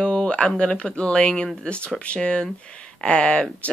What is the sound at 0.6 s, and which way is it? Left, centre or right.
Speech, left.